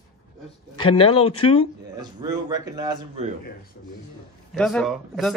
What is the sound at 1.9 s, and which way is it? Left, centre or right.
A man's voice, centre.